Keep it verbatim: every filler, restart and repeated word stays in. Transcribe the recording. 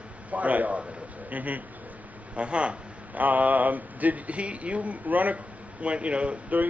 Party Right. organization. Mm-hmm. Uh-huh. Um, did he, you run a, when, you know, during